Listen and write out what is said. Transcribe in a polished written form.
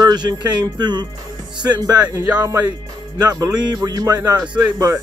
Version came through, sitting back, and y'all might not believe or you might not say, but